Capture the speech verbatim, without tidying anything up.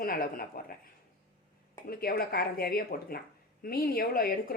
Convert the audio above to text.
அளவுக்கு நான் போடுறேன். உங்களுக்கு எவ்வளோ காரம் தேவையோ போட்டுக்கலாம். மீன் எவ்வளோ எடுக்கிறோம்.